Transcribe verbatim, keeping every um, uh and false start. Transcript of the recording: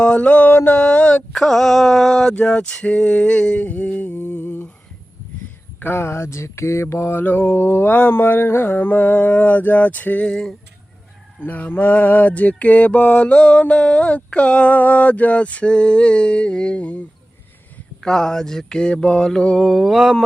বলো না কাজ আছে, কাজকে বলো আমার নামাজ আছে, নামাজকে বলো না কাজ আছে, কাজকে বলো আমার।